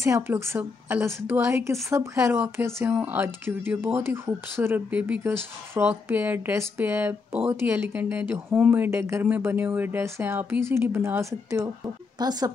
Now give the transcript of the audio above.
आप लोग सब, अल्लाह से दुआ है कि सब खैर आफियत से हों। आज की वीडियो बहुत ही खूबसूरत baby girls frock पे है, ड्रेस पे है, बहुत ही एलिगेंट है, जो होममेड है, घर में बने हुए ड्रेस हैं, आप इजीली बना सकते हो। बस।